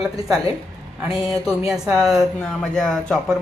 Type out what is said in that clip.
तरी चालेल. आणि तो मी असा माझ्या चॉपर.